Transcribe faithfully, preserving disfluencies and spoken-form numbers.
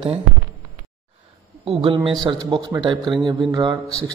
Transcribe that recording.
हैं। गूगल में search box में टाइप करेंगे WinRAR six.